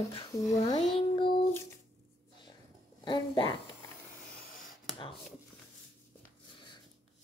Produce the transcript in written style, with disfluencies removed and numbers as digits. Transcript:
Triangle and back.